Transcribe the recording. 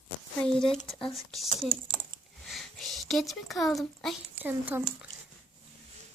Hayret az kişi. Geç mi kaldım? Ay tamam.